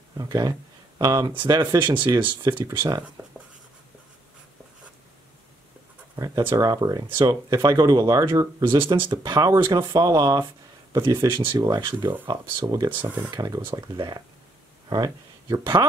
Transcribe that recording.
Okay, so that efficiency is 50%. All right, that's our operating. So if I go to a larger resistance, the power is going to fall off, but the efficiency will actually go up. So we'll get something that kind of goes like that. All right, your power.